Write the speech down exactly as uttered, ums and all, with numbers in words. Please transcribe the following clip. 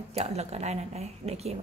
Trợ lực ở đây này, đây, để khi mà.